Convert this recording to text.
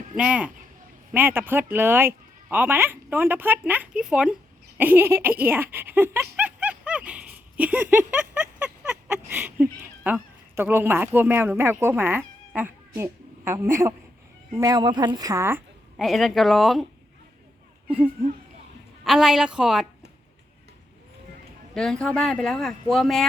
แน่ แม่ตะเพิดเลย ออกมานะ โดนตะเพิดนะพี่ฝน ไอเอีย เอาตกลงหมากลัวแมวหรือแมวกลัวหมาอ่ะนี่เอาแมว แมวมาพันขา ไอ้นั่นก็ร้อง อะไรละคอร์ด เดินเข้าบ้านไปแล้วค่ะ กลัวแมว